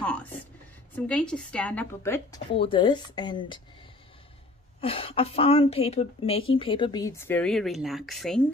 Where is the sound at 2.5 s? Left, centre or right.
Centre.